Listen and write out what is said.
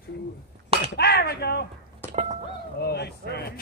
There we go. Oh, nice try.